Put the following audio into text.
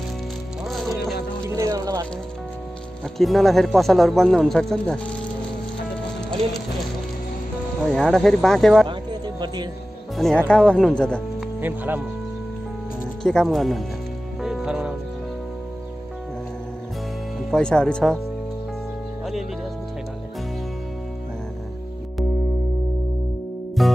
किन्दै गरौँला बाटोमा। किन्नलाई फेरि पसलहरू बन्द हुनसक्छ नि त। अलिअलि। यहाँबाट फेरि बाँकेबाट। अनि यहाँ कहाँ बस्नुहुन्छ त? के काम गर्नुहुन्छ? घर बनाउने। पैसाहरू छ? अलिअलि छैन।